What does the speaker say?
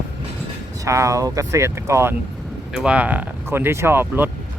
ชาวเกษตรกร หรือว่าคนที่ชอบรถ